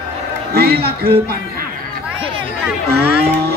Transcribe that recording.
นี่ละคือปัญหา อ๋อ